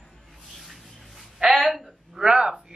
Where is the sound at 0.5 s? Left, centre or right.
Centre.